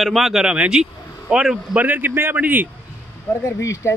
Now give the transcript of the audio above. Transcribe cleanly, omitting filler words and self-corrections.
गर्मा गर्म है जी। और बर्गर कितने का पंडित जी? बर्गर भी इस टाइम।